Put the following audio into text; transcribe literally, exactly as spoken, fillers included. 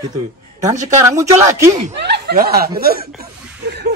Gitu. Dan sekarang muncul lagi. Ya, itu.